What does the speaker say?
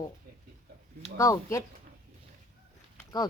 97 9